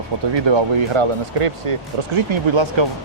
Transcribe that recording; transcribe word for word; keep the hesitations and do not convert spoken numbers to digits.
Фото-відео, а ви грали на скрипці. Розкажіть мені, будь ласка,